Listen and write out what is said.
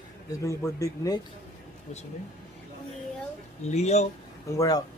It's been your boy Big Nick. What's your name? Leo. Leo, and we're out.